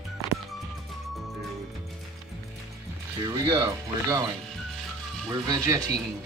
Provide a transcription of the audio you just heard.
Here we go. We're going. We're vegeting.